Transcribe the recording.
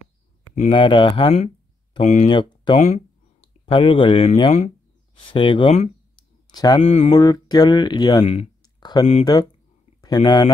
나라한, 동력동, 밝을명, 세금, 잔물결연, 큰덕, 편안한.